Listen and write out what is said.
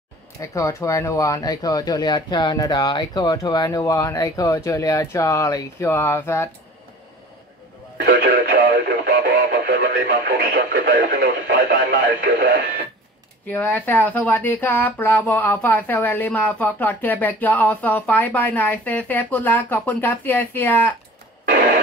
Echo 21 Echo Juliet Canada Echo 21 Echo Juliet Charlie QRZ. Echo Juliet Charlie to Bravo Alpha 7 Lima Foxtrot Quebec, signal 5 by 9 QSL. QSL สวัสดีครับ Bravo Alpha 7 Lima Foxtrot Quebec you also 5 by 9 stay safe good luck ขอบคุณครับเสียเสีย。